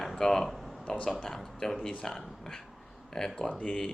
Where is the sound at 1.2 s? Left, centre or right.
Centre.